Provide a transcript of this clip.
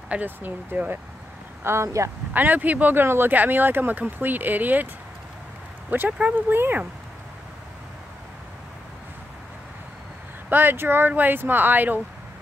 I just need to do it. Yeah, I know people are going to look at me like I'm a complete idiot, which I probably am. But Gerard Way's my idol.